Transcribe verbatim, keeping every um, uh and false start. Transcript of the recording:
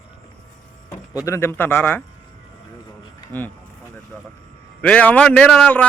పొద్దున దింపుతాను రారా. ఉం. రే అమ్మ, నేను అనాలి రా.